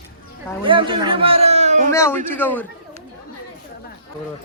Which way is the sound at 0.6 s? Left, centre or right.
Centre.